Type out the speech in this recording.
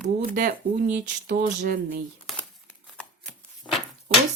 Буде унічтожений. Ось.